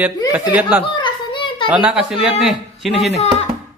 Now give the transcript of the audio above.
Kasih lihat, Non. Rasanya yang tadi Nona kasih lihat nih. Sini sini.